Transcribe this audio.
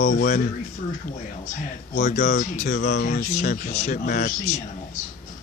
Win. Will go to the Women's Championship match.